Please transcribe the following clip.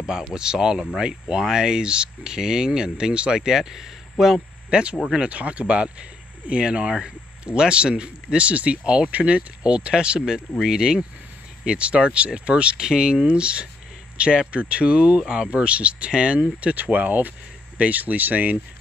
About with Solomon, right? Wise king and things like that. Well, that's what we're going to talk about in our lesson. This is the alternate Old Testament reading. It starts at 1 Kings chapter 2, verses 10 to 12, basically saying